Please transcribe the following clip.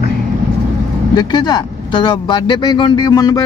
ଦେଖେ ଯା, ତୋର ବାର୍ଥଡେ ପାଇଁ କ'ଣ ଟିକେ ମନେ।